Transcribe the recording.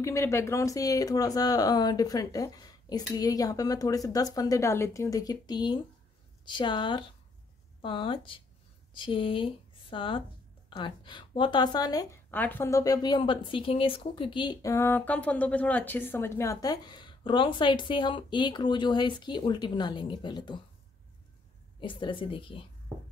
क्योंकि मेरे बैकग्राउंड से ये थोड़ा सा डिफरेंट है, इसलिए यहाँ पे मैं थोड़े से 10 फंदे डाल लेती हूँ। देखिए 3 4 5 6 7 8, बहुत आसान है। 8 फंदों पे अभी हम सीखेंगे इसको, क्योंकि कम फंदों पे थोड़ा अच्छे से समझ में आता है। रॉन्ग साइड से हम एक रो जो है इसकी उल्टी बना लेंगे पहले तो, इस तरह से देखिए।